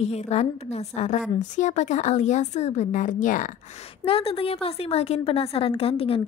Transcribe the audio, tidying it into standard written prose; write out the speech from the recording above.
Heran, penasaran siapakah Alia sebenarnya? Nah, tentunya pasti makin penasaran kan dengan